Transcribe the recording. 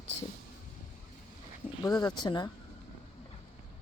বোঝা যাচ্ছে না।